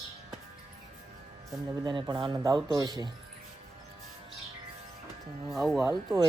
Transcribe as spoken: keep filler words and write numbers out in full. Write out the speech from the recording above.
તમને બધાને પણ આનંદ આવતો હશે. તો આવું હાલતું હોય.